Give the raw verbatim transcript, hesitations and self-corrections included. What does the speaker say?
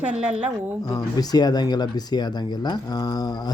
ಎಲ್ಲ ಹೋಗ್ಬೇಕು. ಬಿಸಿ ಆದಂಗೆಲ್ಲ ಬಿಸಿ ಆದಂಗೆಲ್ಲ.